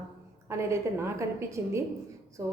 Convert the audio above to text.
అనేది అయితే నాకు అనిపించింది. సో.